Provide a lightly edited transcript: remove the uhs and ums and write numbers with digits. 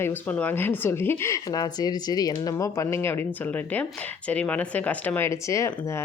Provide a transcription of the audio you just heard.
Use பண்ணுவாங்கன்னு சொல்லி நான் சரி சரி என்னமோ பண்ணுங்க அப்படின்னு சொல்லிட்டு சரி மனசு கஷ்டமாயிடுச்சு.